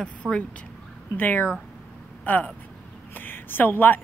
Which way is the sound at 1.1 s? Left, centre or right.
Left.